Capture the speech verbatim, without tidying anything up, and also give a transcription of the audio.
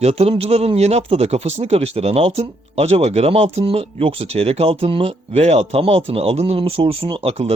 Yatırımcıların yeni haftada kafasını karıştıran altın acaba gram altın mı yoksa çeyrek altın mı veya tam altını alınır mı sorusunu akıllara